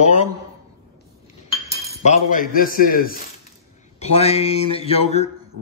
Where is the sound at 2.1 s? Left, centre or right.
Left.